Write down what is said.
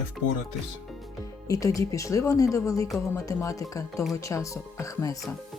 Впоратись. І тоді пішли вони до великого математика того часу Ахмеса.